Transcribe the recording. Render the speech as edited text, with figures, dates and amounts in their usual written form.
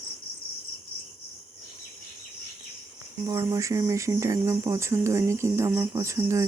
বরমশাইয়ের মেশিনটা একদম পছন্দ হয়নি, কিন্তু আমার পছন্দ হয়েছে।